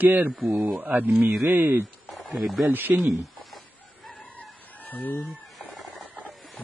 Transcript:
cœur pour admirer tes belles chenilles. Oui.